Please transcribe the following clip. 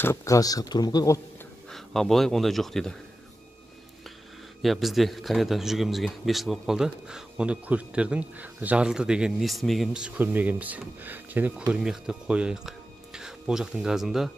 Шығып, газ шығып тұруы мүмкін от, а былай ондай жоқ дейді. Иә, бізде Кореяда жүргенімізге 5 жыл болып қалды, ондай көліктердің жарылды деген естімегенбіз, көрмегенбіз және көрмей ақ та қояйық. Бұл жақтың газында.